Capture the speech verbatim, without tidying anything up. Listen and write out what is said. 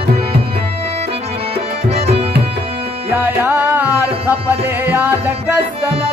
یا یار خپه دی یا د کس.